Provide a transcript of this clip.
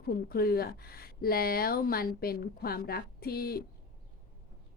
คลุมเครือ แล้วมันเป็นความรักที่